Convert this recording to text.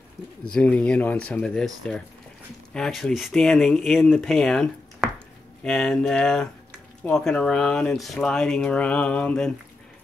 Zooming in on some of this, they're actually standing in the pan and walking around and sliding around and